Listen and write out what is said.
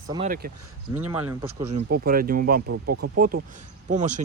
З Америки, з мінімальним пошкодженням по передньому бамперу, по капоту, по машині.